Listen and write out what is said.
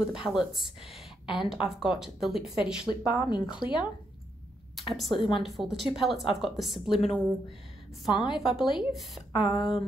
Of the palettes, and I've got the Lip Fetish Lip Balm in clear. Absolutely wonderful. The two palettes, I've got the Subliminal 5, I believe.